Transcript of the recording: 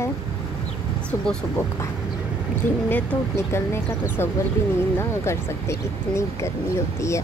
सुबह सुबह का। दिन में तो निकलने का तसव्वुर भी नहीं ना कर सकते, इतनी गर्मी होती है।